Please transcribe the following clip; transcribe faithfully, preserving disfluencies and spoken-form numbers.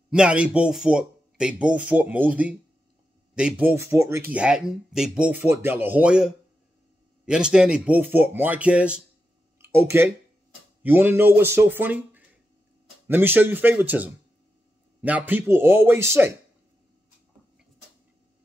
Now, they both fought, they both fought Mosley. They both fought Ricky Hatton. They both fought De La Hoya. You understand? They both fought Marquez. Okay. You wanna know what's so funny? Let me show you favoritism. Now, people always say,